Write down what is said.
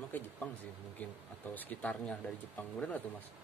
Kayak Jepang sih mungkin, atau sekitarnya dari Jepang, bener nggak tuh Mas?